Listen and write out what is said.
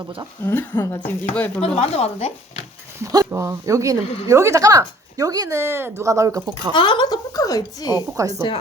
보자. 나 지금 이거에 별로. 근데 만져봐도 돼? 와, 여기는 여기 잠깐만. 여기는 누가 나올까 포카. 아, 맞다, 포카가 있지. 어, 포카 있어. 제가.